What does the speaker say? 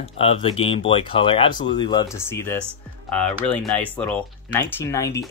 Of the Game Boy Color. Absolutely love to see this. Really nice little 1998.